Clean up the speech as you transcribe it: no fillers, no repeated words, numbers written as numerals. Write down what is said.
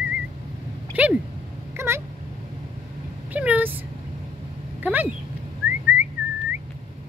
Prim, come on. Primrose, come on.